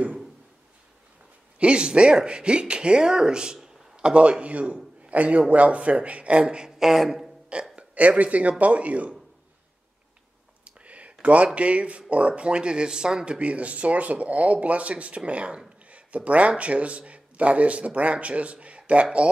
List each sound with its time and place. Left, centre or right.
1.6 s a man's voice: right
6.8 s speech: centre
7.7 s speech: right
10.6 s clicking: right
11.2 s a man's voice: right